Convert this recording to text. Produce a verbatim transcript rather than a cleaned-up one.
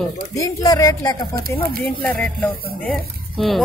దీంట్లో రేట్ లేకపోతేను దీంట్లో రేట్లు అవుతుంది.